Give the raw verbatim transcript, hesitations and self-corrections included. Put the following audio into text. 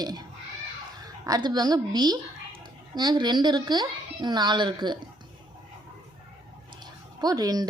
அடுத்து பாருங்க, பி எனக்கு ரெண்டு இருக்குது, நாலு இருக்குது. இப்போது ரெண்டு.